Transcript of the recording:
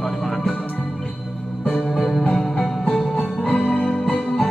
其他地方人民的。